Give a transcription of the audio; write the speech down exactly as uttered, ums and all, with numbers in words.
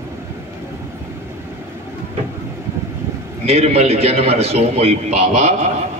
निर्मल जनमन सो मोहि पावा।